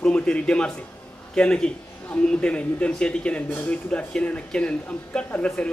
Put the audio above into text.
Promoteur yi démarché kenn ki am nu mu demee, ñu dem seeti keneen bi, da ngay tuddaat keneen ak keneen, am quatre adversaires.